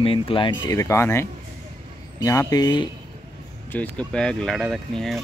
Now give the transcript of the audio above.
Main client Ircon है। यहाँ पे जो इसके पैर लड़ा रखनी है।